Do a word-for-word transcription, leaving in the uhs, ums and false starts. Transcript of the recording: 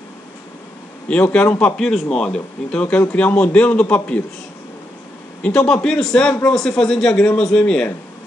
E eu quero um Papyrus Model. Então eu quero criar um modelo do Papyrus. Então o Papyrus serve para você fazer diagramas U M L.